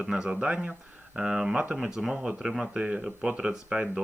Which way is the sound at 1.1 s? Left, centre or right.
Centre.